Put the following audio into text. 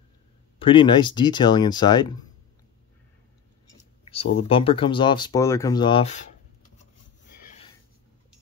Pretty nice detailing inside. So the bumper comes off, spoiler comes off.